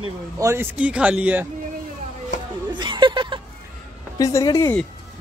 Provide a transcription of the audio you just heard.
और इसकी खाली है। फिर तेरी कट गई।